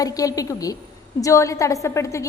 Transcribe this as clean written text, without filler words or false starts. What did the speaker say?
പരിക്കേൽപ്പിക്കുകയും ജോലി തടസ്സപ്പെടുത്തുകയും.